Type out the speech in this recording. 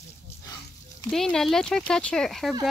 Dana, let her catch her.